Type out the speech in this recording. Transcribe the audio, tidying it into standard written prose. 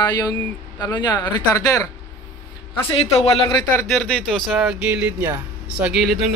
Yung ano niya, retarder. Kasi ito walang retarder dito sa gilid niya. Sa gilid ng